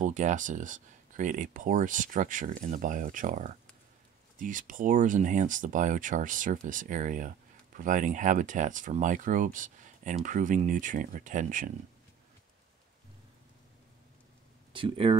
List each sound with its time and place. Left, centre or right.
0.0 s speech: right
14.7 s speech: right